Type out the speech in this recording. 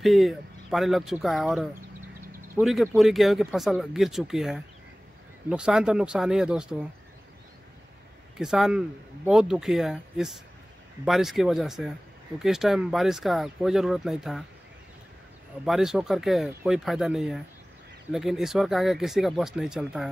काफ़ी पानी लग चुका है और पूरी के पूरी गेहूं की फसल गिर चुकी है। नुकसान तो नुकसान ही है दोस्तों, किसान बहुत दुखी है इस बारिश की वजह से, क्योंकि इस टाइम बारिश का कोई ज़रूरत नहीं था। बारिश होकर के कोई फ़ायदा नहीं है, लेकिन ईश्वर के आगे किसी का बस नहीं चलता है।